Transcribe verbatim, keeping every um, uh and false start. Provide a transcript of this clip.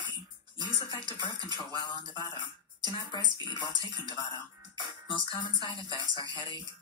Use effective birth control while on Dovato. Do not breastfeed while taking Dovato. Most common side effects are headache,